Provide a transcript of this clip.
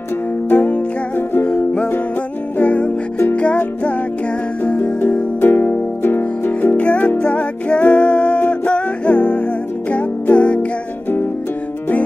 Engkau memendam, katakan, katakan, katakan.